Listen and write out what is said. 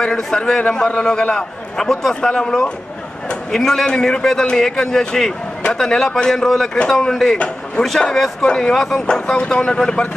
2 survey నెంబర్లలో గల ప్రభుత్వ స్థలంలో ఇల్లు లేని నిరుపేదల్ని ఏకం చేసి గత నెల 15 రోజుల క్రితం నుండి గుడిసెలు వేసుకొని నివాసం కొనసాగుతూ ఉన్నటువంటి పరిస్థితి.